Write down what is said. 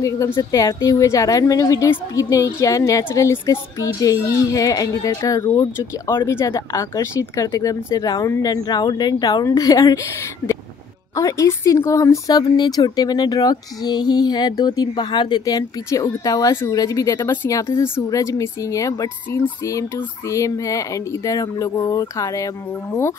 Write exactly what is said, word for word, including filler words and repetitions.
एकदम से तैरते हुए जा रहा है। मैंने वीडियो स्पीड नहीं किया है, नेचुरल इसका स्पीड यही है। एंड इधर का रोड जो कि और भी ज़्यादा आकर्षित करते एकदम से round and round and round. और इस सीन को हम सब ने छोटे में ना ड्रॉ किए ही है। दो तीन पहाड़ देते हैं एंड पीछे उगता हुआ सूरज भी देता है। बस यहाँ पे से सूरज मिसिंग है, but scene same to same है। एंड इधर हम लोग खा रहे हैं मोमो।